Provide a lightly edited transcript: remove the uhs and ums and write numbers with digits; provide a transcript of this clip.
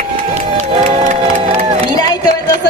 Milai to.